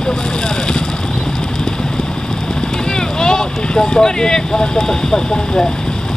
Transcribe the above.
ここも慎重と画面ちょっと失敗してるんで。